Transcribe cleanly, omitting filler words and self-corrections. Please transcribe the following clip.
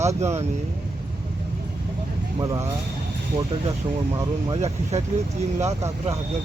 7 जणांनी मला कोर्टाच्या समोर मारून माझ्या खिशातले 3,11,000.